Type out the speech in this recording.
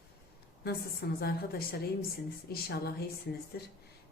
Nasılsınız arkadaşlar, iyi misiniz? İnşallah iyisinizdir.